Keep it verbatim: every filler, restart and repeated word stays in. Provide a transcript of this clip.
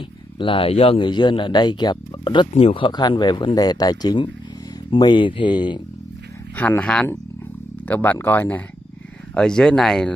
Là do người dân ở đây gặp rất nhiều khó khăn về vấn đề tài chính. Mì thì hạn hán, các bạn coi này, ở dưới này.